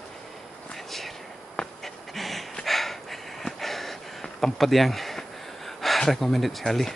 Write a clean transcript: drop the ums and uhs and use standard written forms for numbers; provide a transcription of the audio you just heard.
Anjir. Tempat yang recommended sekali.